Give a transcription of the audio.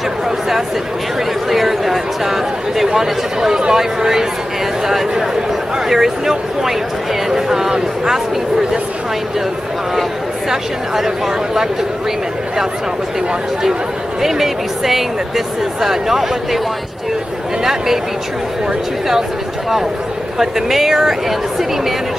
Process, it was pretty clear that they wanted to close libraries, and there is no point in asking for this kind of concession out of our collective agreement if that's not what they want to do. They may be saying that this is not what they want to do, and that may be true for 2012, but the mayor and the city manager